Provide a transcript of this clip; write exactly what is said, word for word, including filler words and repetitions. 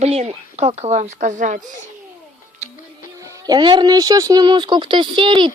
Блин, как вам сказать? Я, наверное, еще сниму сколько-то серий.